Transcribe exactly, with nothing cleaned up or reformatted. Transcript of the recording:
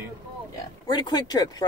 Yeah. We're at a Kwik Trip.